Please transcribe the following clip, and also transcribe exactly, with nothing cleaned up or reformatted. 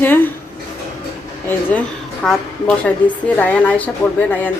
এই যে ভাত বসাই দিচ্ছি, রায়ান আয়সা পড়বে, রায়ান।